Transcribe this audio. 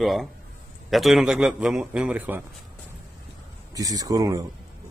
Byla. Já to jenom takhle vemu, jenom rychle. 1000 korun, jo.